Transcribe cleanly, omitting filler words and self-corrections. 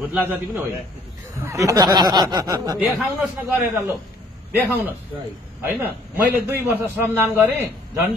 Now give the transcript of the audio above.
भुत्ला जति पनि होइन। देखाउनुहोस् न गरेर, लो देखाउनुहोस्। होइन, मैले 2 वर्ष श्रमदान गरेँ झन्डै।